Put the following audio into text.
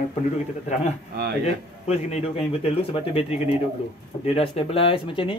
Penduduk kita tak terang lah. Okay. First kena hidupkan inverter dulu, sebab tu bateri kena hidup dulu. Dia dah stabilize macam ni.